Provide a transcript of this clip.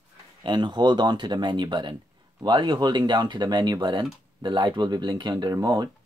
and hold on to the menu button. While you're holding down to the menu button, the light will be blinking on the remote.